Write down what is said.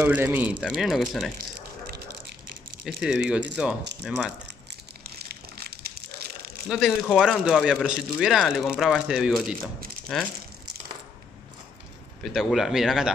Problemita. Miren lo que son estos. Este de bigotito me mata. No tengo hijo varón todavía, pero si tuviera le compraba este de bigotito. ¿Eh? Espectacular. Miren, acá está.